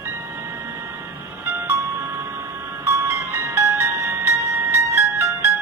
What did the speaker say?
(no speech)